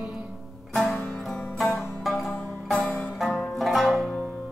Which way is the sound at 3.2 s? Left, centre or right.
Centre.